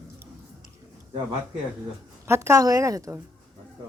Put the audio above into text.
যা ভাত খেয়ে আসো, যা। ভাত খাওয়া হয়ে গেছে তোর? ভাত খাওয়া।